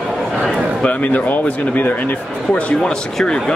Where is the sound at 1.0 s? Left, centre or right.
Left.